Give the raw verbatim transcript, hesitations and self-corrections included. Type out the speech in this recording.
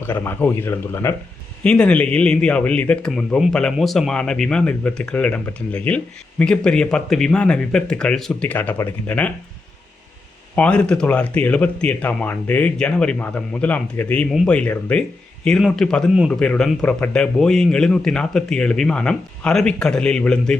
பரிதாபகரமாக உயிரிழந்துள்ளனர். இந்த நிலையில் இந்தியாவில் இதற்கு முன்பும் பல மோசமான விமான விபத்துக்கள் இடம்பெற்ற நிலையில் மிகப்பெரிய பத்து விமான விபத்துக்கள் சுட்டிக்காட்டப்படுகின்றன. ஆயிரத்தி தொள்ளாயிரத்தி எழுபத்தி எட்டாம் ஆண்டு ஜனவரி மாதம் முதலாம் தேதி மும்பையிலிருந்து இருநூற்றி பதிமூன்று பேருடன் புறப்பட்ட போயிங் எழுநூற்றி நாற்பத்தி ஏழு விமானம் அரபிக்கடலில் விழுந்து.